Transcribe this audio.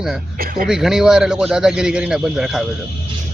ને તો બી ઘણીવાર એ લોકો દાદાગીરી કરીને બંધ રખાવે છે.